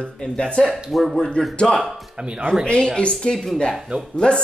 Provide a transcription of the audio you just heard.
And that's it. You're done. I mean, you ain't escaping that. Nope. Let's